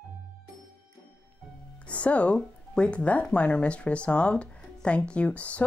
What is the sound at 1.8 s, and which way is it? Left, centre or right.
Speech, left.